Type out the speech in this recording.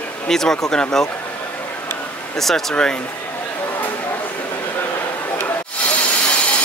Needs more coconut milk. It starts to rain.